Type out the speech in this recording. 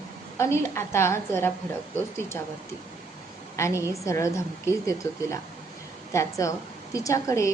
अनिल आता जरा भडकतोच तिच्यावरती आणि सरळ धमकीच देतो तिला. त्याचं तिच्याकडे.